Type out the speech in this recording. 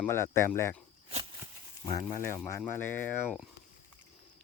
มาแล้วแต้มแรกหมานมาแล้วหมานมาแล้ว